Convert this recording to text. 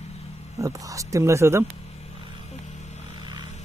First टिमलाई सोधौँ।